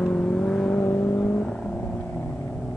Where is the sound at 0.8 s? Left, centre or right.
Left; by 1.7 s centre.